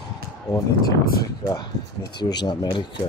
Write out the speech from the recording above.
Ovo niti Afrika, niti Južna Amerika.